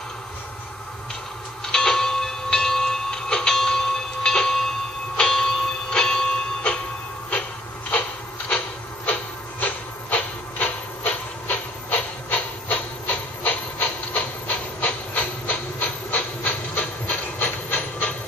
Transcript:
(no speech)